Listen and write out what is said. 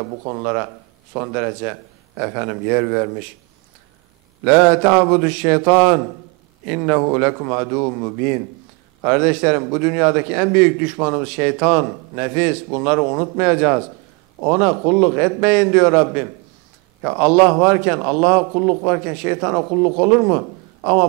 Bu konulara son derece efendim yer vermiş. La ta'budu şeytan innehu lekum aduvun mubin. Kardeşlerim, bu dünyadaki en büyük düşmanımız şeytan, nefis, bunları unutmayacağız. Ona kulluk etmeyin diyor Rabbim. Ya Allah varken, Allah'a kulluk varken şeytana kulluk olur mu? Ama